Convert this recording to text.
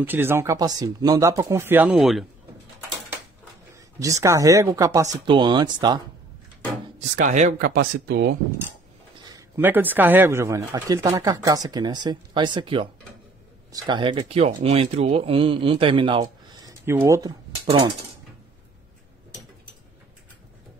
Utilizar um capacímetro. Não dá para confiar no olho. Descarrega o capacitor antes, tá? Descarrega o capacitor. Como é que eu descarrego, Giovanni? Aqui ele tá na carcaça aqui, né? Você faz isso aqui, ó. Descarrega aqui, ó. Um entre um terminal e o outro. Pronto.